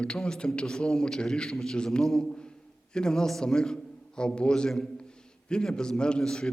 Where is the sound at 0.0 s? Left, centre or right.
Centre.